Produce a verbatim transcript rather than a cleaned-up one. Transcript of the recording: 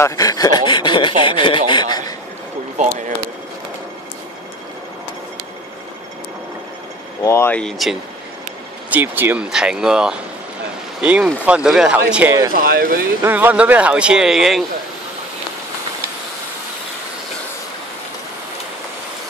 放半放棄狀態，半放棄佢。哇！完全接住唔停喎，已經唔分唔到邊個頭車，晒嗰啲，唔分唔到邊個頭車啦已經。